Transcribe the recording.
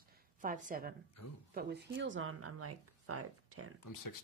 5'7". Oh. But with heels on, I'm like 5'10". I'm 6.